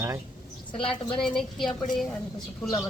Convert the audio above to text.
Salad બનાવી નાખીએ આપણે અને પછી ફુલાવર.